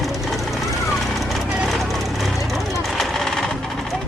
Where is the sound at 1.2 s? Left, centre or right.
Centre.